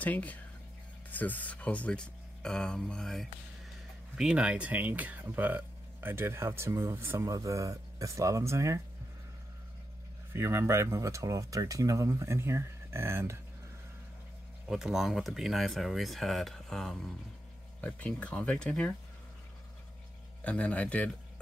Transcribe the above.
Tank. This is supposedly my beani tank, but I did have to move some of the slalums in here. If you remember, I moved a total of 13 of them in here, and along with the beanies, I always had my pink convict in here. And then I did